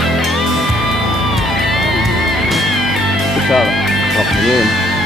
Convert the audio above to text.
Besar, Rokyin.